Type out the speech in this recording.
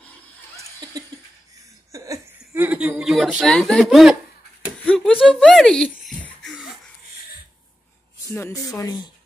You want to say anything, bud? What's so funny? It's nothing funny.